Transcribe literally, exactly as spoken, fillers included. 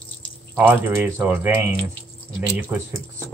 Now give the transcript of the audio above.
arteries or veins, and then you could